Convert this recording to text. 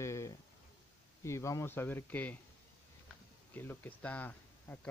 Y vamos a ver qué es lo que está acá.